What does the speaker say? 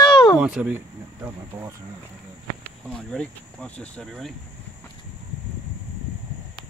Come on, Sebby. Yeah, that was my boss. Hold on, you ready? Watch this, Sebby. Ready?